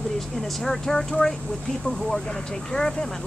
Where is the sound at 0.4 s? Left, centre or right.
Centre.